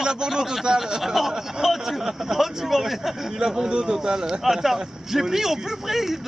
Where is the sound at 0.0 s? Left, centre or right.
Right.